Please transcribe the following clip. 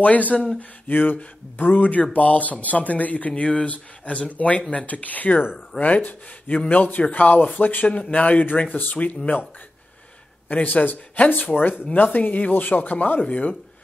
Poison, you brewed your balsam, something that you can use as an ointment to cure, right? You milked your cow affliction, now you drink the sweet milk. And he says, henceforth, nothing evil shall come out of you.